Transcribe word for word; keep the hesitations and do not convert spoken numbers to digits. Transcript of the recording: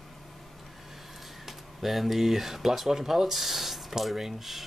Then the Black Squadron pilots, probably range.